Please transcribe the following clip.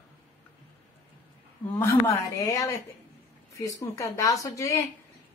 Uma amarela, fiz com um cadastro de